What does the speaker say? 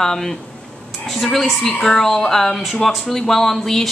She's a really sweet girl. She walks really well on leash.